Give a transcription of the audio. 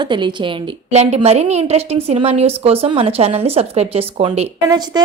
తెలియచేయండి. ఇలాంటి మరిన్ని interesting cinema news కోసం మన ఛానల్ని సబ్స్క్రైబ్ చేసుకోండి. నచ్చితే.